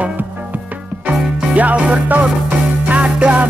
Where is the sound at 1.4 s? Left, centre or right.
Right.